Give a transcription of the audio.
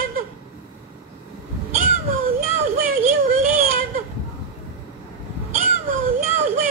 Elmo knows where you live. Elmo knows where.